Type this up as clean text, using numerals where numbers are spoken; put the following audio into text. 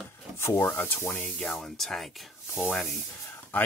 for a 20-gallon tank. Plenty. I